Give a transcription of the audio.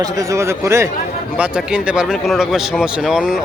সাথে যোগাযোগ করে বাচ্চা কিনতে পারবেন, কোনো রকমের সমস্যা নেই।